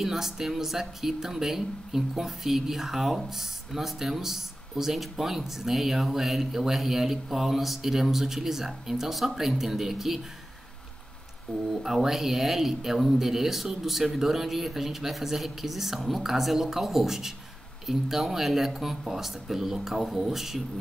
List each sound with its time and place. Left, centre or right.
0.0 s speech: centre
11.5 s speech: left
11.8 s speech: centre